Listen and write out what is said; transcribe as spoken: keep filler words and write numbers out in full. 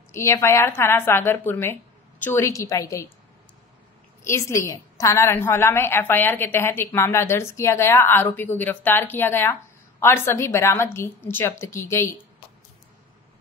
ये F I R थाना सागरपुर में चोरी की पाई गई, इसलिए थाना रनहौला में F I R के तहत एक मामला दर्ज किया गया, आरोपी को गिरफ्तार किया गया और सभी बरामदगी जब्त की गई।